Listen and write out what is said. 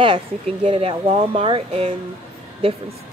Yes, you can get it at Walmart and different